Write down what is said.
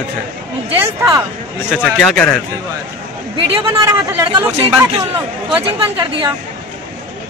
Gents था। अच्छा, क्या कह रहे थे? वीडियो बना रहा था लड़का लोग, कोचिंग बंद कर दिया।